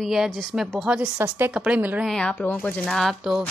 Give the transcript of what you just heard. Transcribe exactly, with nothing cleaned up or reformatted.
है जिसमें बहुत ही सस्ते कपड़े मिल रहे हैं आप लोगों को जनाब। तो।